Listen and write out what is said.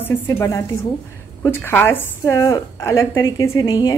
Process से बनाती हूँ, कुछ खास अलग तरीके से नहीं है।